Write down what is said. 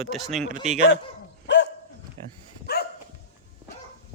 Test na yung Ertiga, no? Yan.